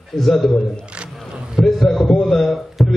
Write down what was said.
I zadovoljan. Prestrah ako Bog da prvi.